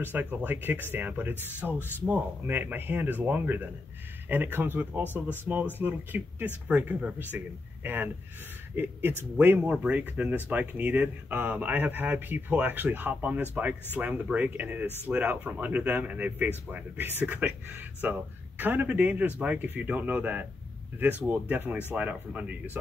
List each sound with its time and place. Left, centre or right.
0.0 s speech: right